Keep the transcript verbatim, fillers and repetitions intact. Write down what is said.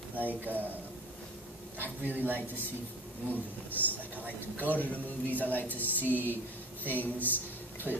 Like, uh, I really like to see movies. Like, I like to go to the movies. I like to see things put.